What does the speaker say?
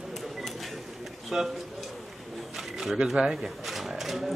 Sir. Yogesh भाई है क्या?